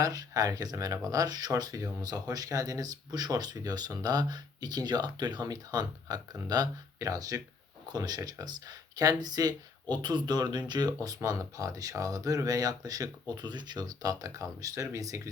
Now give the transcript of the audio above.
Herkese merhabalar. Shorts videomuza hoş geldiniz. Bu Shorts videosunda 2. Abdülhamit Han hakkında birazcık konuşacağız. Kendisi 34. Osmanlı padişahıdır ve yaklaşık 33 yıl tahtta kalmıştır.